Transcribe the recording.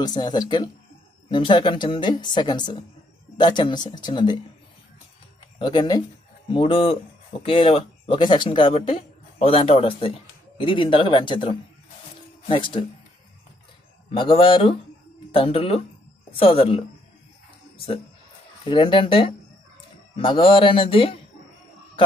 Circle, నిమిషాల కన్నా చిన్నది సెకండ్స్, చిన్నది. ఓకే అండి, మూడు ఒకే సెక్షన్ కాబట్టి ఒక దాంట్లో ఒకటి వస్తాయి. ఇది దీని తాలూకు వెన్ చిత్రం. నెక్స్ట్ మగవారు, తండ్రులు, సోదరులు. సో ఇక్కడ ఏంటంటే మగవారు అనేది